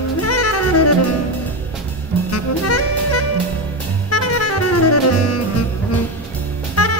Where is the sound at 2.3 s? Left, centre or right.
Left.